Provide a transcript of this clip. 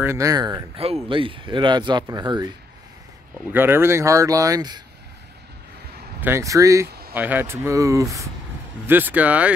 In there, and holy, it adds up in a hurry. But we got everything hardlined. Tank 3, I had to move this guy.